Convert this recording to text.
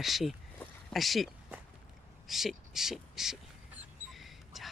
Així, així, així, així, així.